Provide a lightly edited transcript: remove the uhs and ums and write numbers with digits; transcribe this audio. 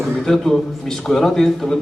Комітету міської ради та.